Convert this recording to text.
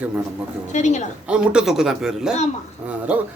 Madam, okay. சரிங்களா? முட்டை தொக்கு தான் பேர் இல்லை? ஆமாம்.